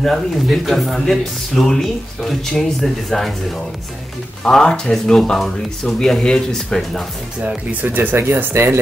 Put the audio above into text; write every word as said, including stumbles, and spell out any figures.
Now you need to flip slowly to change the designs and all. Exactly. Art has no boundaries, so we are here to spread love. Exactly. So जैसा कि हसनैन।